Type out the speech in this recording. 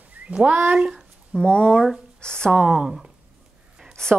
One more song. So.